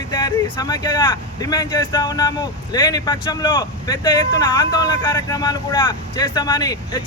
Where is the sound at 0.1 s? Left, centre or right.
Centre.